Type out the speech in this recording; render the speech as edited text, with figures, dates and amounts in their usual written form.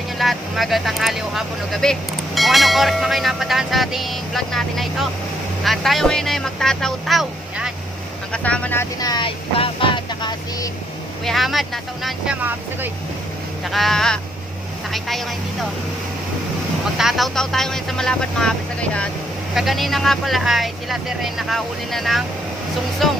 Inyo lahat, umaga, tanghali o hapon o gabi. Kung anong oras man kayo napadaan sa ating vlog natin na ito. At tayo ngayon ay magtataw-taw. Yan. Ang kasama natin ay si Papa at saka si Kuya Hamad. Nasa unahan siya, mga kapisagoy. Tsaka sakay tayo ngayon dito. Magtataw-taw tayo ngayon sa Malabad, mga kapisagoy. At kaganina nga pala ay sila Sir ay nakahuli na ng sungsong.